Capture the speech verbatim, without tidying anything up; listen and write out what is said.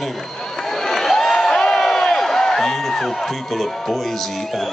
Beautiful people of Boise and